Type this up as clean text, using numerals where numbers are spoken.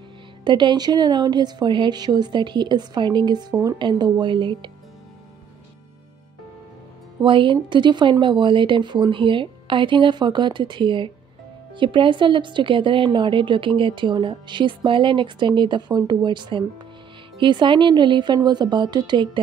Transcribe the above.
The tension around his forehead shows that he is finding his phone and the wallet. Wyin, did you find my wallet and phone here? I think I forgot it here. He pressed her lips together and nodded, looking at Yona. She smiled and extended the phone towards him. He sighed in relief and was about to take